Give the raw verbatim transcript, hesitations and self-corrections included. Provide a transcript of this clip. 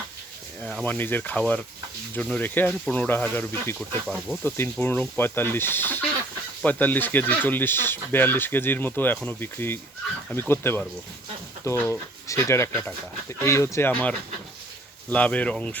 আমার নিজের খাওয়ার জন্য রেখে আমি পনেরোটা হাজার বিক্রি করতে পারবো। তো তিন পনেরো পঁয়তাল্লিশ, পঁয়তাল্লিশ কেজি, চল্লিশ বিয়াল্লিশ কেজির মতো এখনও বিক্রি আমি করতে পারবো। তো সেটার একটা টাকা। তো এই হচ্ছে আমার লাভের অংশ।